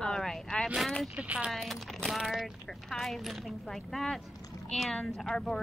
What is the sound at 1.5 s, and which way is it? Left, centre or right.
Speech, centre.